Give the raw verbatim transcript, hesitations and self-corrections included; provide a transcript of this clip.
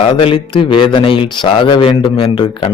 காதலித்து வேதனையில் சாக வேண்டும் என்று.